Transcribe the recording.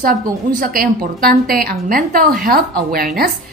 Sab kung unsa ka importante ang mental health awareness.